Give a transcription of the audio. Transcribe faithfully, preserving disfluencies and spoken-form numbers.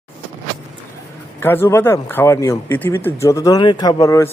কাজু বাদাম খাওয়ার নিয়ম। পৃথিবীতে যত ধরনের খাবার রয়েছে।